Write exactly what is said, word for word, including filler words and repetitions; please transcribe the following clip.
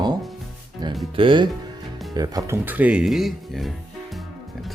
예, 밑에 예, 밥통 트레이, 예,